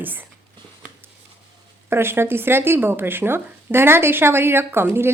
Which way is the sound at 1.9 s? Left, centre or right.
Right.